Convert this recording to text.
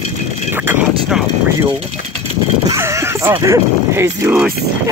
But God's not real. Oh, Jesus.